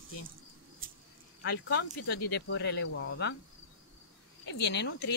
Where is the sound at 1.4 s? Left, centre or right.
Left.